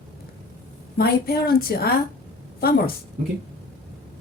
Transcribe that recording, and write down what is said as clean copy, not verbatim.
My parents are farmers. Okay.